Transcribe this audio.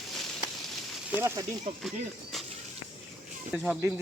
এবার ডিম সব ফুটে গেছে। সব ডিম।